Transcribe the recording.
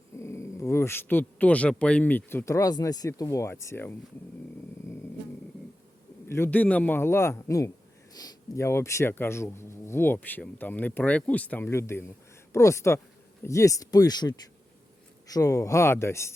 Ви ж тут тоже пойміть, тут разна ситуація. Людина могла, ну, я вообще кажу, в общем, там не про якусь там людину. Просто есть, пишуть, що гадость.